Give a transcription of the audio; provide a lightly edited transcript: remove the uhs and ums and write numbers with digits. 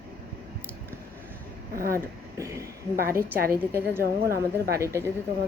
আর বাড়ির চারিদিকে যা জঙ্গল, আমাদের বাড়িটা যদি তোমাদের।